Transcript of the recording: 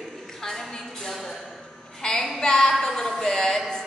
You kind of need to be able to hang back a little bit.